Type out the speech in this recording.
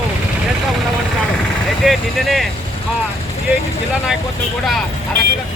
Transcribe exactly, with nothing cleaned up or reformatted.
చేస్తూ ఉన్నామంటున్నాడు. అయితే నిన్ననే మా సిఐటి జిల్లా నాయకత్వం కూడా ఆ రకంగా.